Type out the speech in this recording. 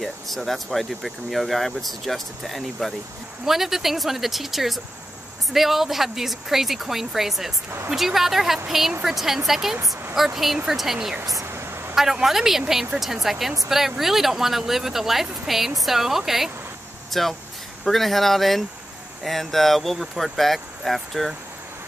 It. So that's why I do Bikram yoga. I would suggest it to anybody. One of the things one of the teachers, so they all have these crazy coin phrases. Would you rather have pain for 10 seconds or pain for 10 years? I don't want to be in pain for 10 seconds, but I really don't want to live with a life of pain, so okay. So we're going to head out in, and we'll report back after.